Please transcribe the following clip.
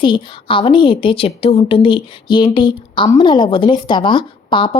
అవని అయితే చెప్తూ ఉంటుంది. ఏంటి అమ్మను అలా వదిలేస్తావా? పాప.